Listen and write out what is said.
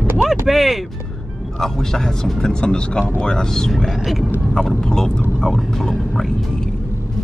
What, babe? I wish I had some tints on this car, boy. I swear. I would have pulled over. I would have pulled over right here.